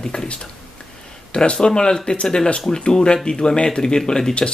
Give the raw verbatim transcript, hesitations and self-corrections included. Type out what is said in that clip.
Di Cristo. Trasformo l'altezza della scultura di due metri virgola diciassette.